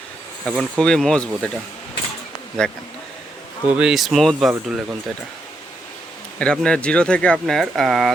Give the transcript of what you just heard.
এবং খুবই মজবুত। এটা দেখেন খুবই স্মুথভাবে দুলে কিন্তু এটা। এটা আপনার 0 থেকে আপনার